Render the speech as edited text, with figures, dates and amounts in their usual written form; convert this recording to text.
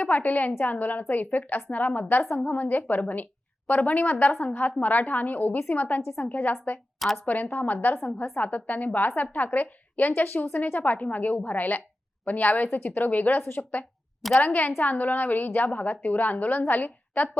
पाटील यांच्या आंदोलनाचा इफेक्ट असणारा मतदारसंघ म्हणजे परभणी. परभणी मतदारसंघात मराठा आणि ओबीसी मतांची संख्या जास्त आहे. आजपर्यंत हा मतदारसंघ सातत्याने बाळासाहेब ठाकरे यांच्या शिवसेनेच्या पाठीमागे उभा राहिलाय. पण यावेळेचं चित्र वेगळं असू शकतंय. जरांगे यांच्या आंदोलनावेळी ज्या भागात तीव्र आंदोलन झाली त्यात